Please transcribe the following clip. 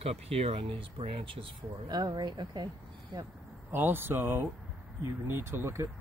Up here on these branches for it. Oh, right, okay. Yep. Also, you need to look at